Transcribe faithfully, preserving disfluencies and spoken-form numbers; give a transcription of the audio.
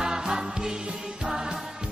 합니다.